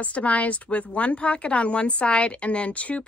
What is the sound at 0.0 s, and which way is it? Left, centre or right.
A woman's voice, left.